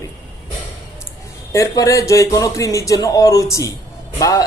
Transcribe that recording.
এরপরে যে কোনো কৃমির জন্য অরুচি বা